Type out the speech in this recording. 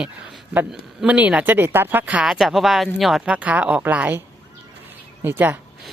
บัดมื้อนี้น่ะจะได้ตัดผักขาจ้ะเพราะว่ายอดผักขาออกหลาย นี่จ้ะ